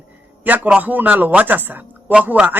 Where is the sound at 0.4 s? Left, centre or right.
Right.